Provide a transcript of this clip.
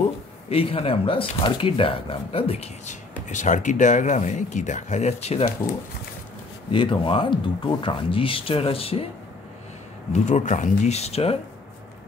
এইখানে আমরা সার্কিট ডায়াগ্রামটা দেখিয়েছি। এই সার্কিট ডায়াগ্রামে কি দেখা যাচ্ছে দেখো, যে তোমার দুটো ট্রানজিস্টার আছে, দুটো ট্রানজিস্টার।